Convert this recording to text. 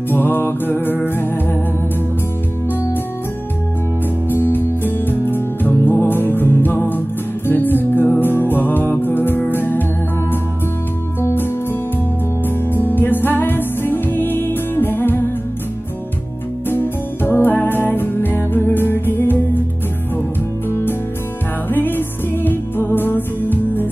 Walk around. Come on, come on, let's go walk around. Yes, I see now, though I never did before, how these steeples in the